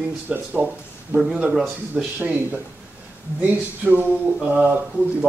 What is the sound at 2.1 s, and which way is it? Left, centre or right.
Speech, right.